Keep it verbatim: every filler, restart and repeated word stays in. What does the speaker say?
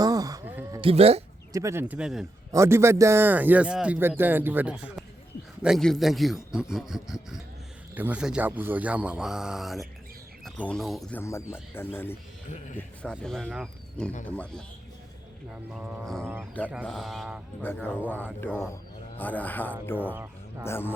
ဒီဘက် Tibetan, Tibetan. Oh, Tibetan. Yes. Yeah, Tibetan, Tibetan. Thank you, thank you. ဓမ္မစကြာပူဇော်ကြမှာပါတဲ့အကုန်လုံးဦးဇင်းမှတ်မှတ်တန်တန်လေးစတယ် နော် อืมဓမ္မပြ နမော တတဘဂဝတောအရဟတောသမ္မာ။